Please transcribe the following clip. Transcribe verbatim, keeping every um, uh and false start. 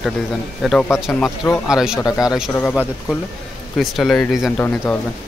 একটা ডিজাইন, এটাও পাচ্ছেন মাত্র আড়াইশো টাকা। আড়াইশো টাকা বাজেট করলে ক্রিস্টালের এই ডিজাইনটাও নিতে পারবেন।